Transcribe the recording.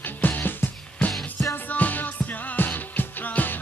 Känns som jag ska.